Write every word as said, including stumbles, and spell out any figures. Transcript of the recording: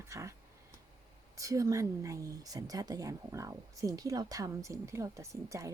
นะคะ เชื่อมั่นในสัญชาตญาณของเรา สิ่งที่เราทำสิ่งที่เราตัดสินใจ